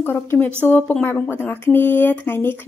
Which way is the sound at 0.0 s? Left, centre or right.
Left.